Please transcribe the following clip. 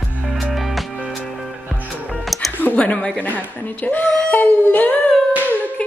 When am I gonna have furniture? Hello! Look at